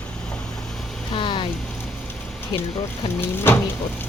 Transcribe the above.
ถ้าเห็นรถคันนี้ไม่มีอด